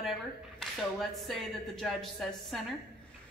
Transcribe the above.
Whatever. So let's say that the judge says center.